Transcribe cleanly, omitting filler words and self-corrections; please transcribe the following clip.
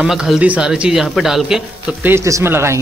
नमक, हल्दी सारी चीज़ यहाँ पे डाल के तो पेस्ट इसमें लगाएंगे।